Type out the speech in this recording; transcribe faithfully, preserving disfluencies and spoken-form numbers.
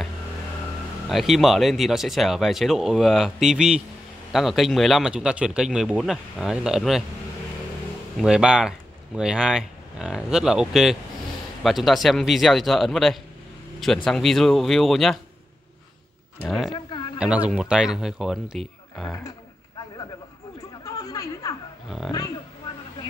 Đấy, khi mở lên thì nó sẽ trở về chế độ uh, ti vi đang ở kênh mười lăm mà chúng ta chuyển kênh mười bốn này. Đấy, chúng ta ấn vào đây. mười ba này, mười hai. Đấy, rất là ok. Và chúng ta xem video thì chúng ta ấn vào đây, chuyển sang video, video nhá. Đấy, em đang dùng một tay nên hơi khó ấn một tí. À. Đấy.